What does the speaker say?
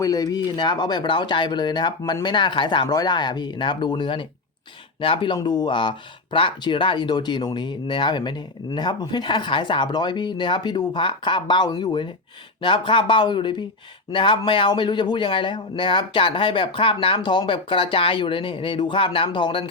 ไปเลยพี่นะครับเอาแบบเร้าใจไปเลยนะครับ มันไม่น่าขาย300ได้อะพี่นะครับ ดูเนื้อนี่ นะครับพี่ลองดู พระชิราชอินโดจีนตรงนี้นะครับเห็นไหมนี่นะครับไม่น่าขาย300พี่นะครับ พี่ดูพระคาบเบ้ายังอยู่เลยนี่นะครับคาบเบ้าอยู่เลยพี่นะครับไม่เอาไม่รู้จะพูดยังไงแล้วนะครับ จัดให้แบบคาบน้ำทองแบบกระจายอยู่เลยนี่ดูคาบน้ำทองด้าน